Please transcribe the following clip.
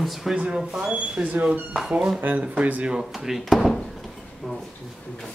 305, 304, and 303.